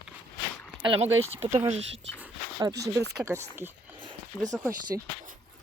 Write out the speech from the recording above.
Ale mogę iść ci potowarzyszyć. Ale przecież nie będę skakać z takich wysokości.